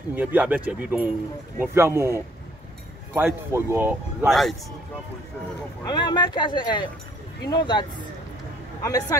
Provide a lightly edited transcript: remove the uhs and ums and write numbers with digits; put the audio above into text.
Nyɛbi abɛ tsɛbi dɔŋŋ. Mɔ fɛɛ mɔ, fight for your life. Right. America, you know that I'm a